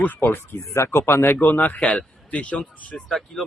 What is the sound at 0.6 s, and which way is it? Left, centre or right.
Speech, left.